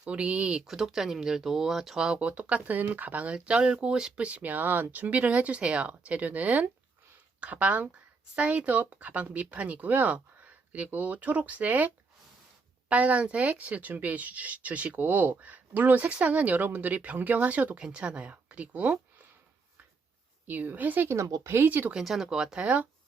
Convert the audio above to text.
우리 구독자님들도 저하고 똑같은 가방을 쩔고 싶으시면 준비를 해주세요. 재료는 가방 사이드업 가방 밑판이고요. 그리고 초록색, 빨간색 실 준비해 주시고, 물론 색상은 여러분들이 변경하셔도 괜찮아요. 그리고 이 회색이나 뭐 베이지도 괜찮을 것 같아요.